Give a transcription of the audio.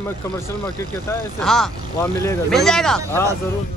Commercial market कहता है ऐसे। हाँ वहाँ मिलेगा, मिल जाएगा। हाँ जरूर।